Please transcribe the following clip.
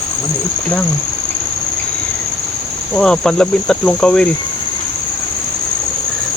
Maliit lang. Wow, panlabing tatlong kawil.